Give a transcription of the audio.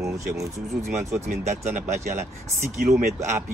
Monchè, bon, si w di m ann sòti, men dat sa n ap mache a la 6 kilomèt a pye.